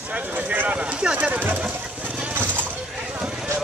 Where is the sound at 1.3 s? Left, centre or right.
Right.